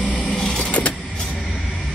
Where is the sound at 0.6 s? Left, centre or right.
Left.